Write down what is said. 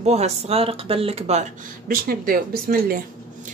بوها الصغار قبل الكبار. باش نبداو بسم الله.